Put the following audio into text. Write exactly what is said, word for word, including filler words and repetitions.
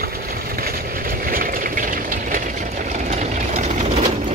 (no speech)